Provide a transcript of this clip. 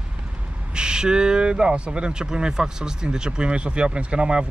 Și da, să vedem ce puii mei fac să-l sting, de ce puii mei să fie aprins, că n-am mai avut.